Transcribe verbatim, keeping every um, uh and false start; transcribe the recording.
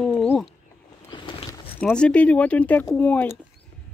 Он заберет он такой.